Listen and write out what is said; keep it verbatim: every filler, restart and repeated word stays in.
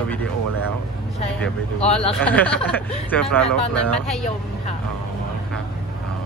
วิดีโอแล้ว ใช่ เดี๋ยวไปดู อ๋อเหรอคะ เจอปลารภ ตอนนั้น แล้ว มัธยมค่ะ อ๋อครับอ๋อ